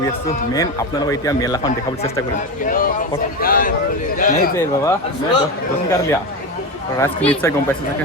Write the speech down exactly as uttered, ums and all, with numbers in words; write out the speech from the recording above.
আছোঁ। মেইন আপোনালোকক এতিয়া মেলাখন দেখাবলৈ চেষ্টা কৰিম। नहीं जाए बाबा, मैं दर्शन कर लिया। ৰাইজখিনি নিশ্চয় গম পাইছে চাগে।